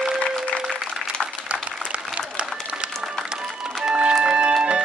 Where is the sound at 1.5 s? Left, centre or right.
Right.